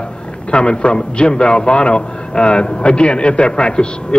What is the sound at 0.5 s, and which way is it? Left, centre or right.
A man's voice, left.